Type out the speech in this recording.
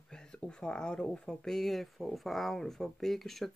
UVA oder UVB, vor UVA und UVB geschützt.